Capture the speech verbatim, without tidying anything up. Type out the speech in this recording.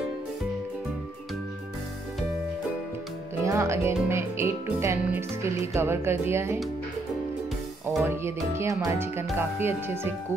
तो यहाँ अगेन मैं eight to ten minutes के लिए कवर कर दिया है और ये देखिए हमारा चिकन काफ़ी अच्छे से कुक।